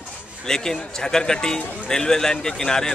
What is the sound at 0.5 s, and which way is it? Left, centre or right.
A man's voice, centre.